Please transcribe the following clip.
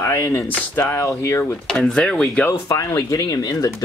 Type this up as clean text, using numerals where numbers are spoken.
In style here with, and there we go, finally getting him in the